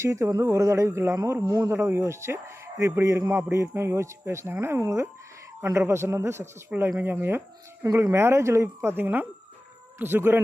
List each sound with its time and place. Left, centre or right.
0.0 s a woman's voice: right